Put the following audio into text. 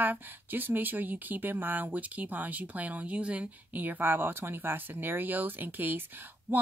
Just make sure you keep in mind which coupons you plan on using in your 5 off 25 scenarios in case